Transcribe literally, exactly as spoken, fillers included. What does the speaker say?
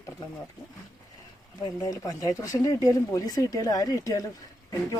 കിട്ടണമെന്ന് പറഞ്ഞു. അപ്പോൾ എന്തായാലും പഞ്ചായത്ത് പ്രസിഡന്റ് കിട്ടിയാലും പോലീസ് കിട്ടിയാലും ആര് കിട്ടിയാലും എനിക്ക്.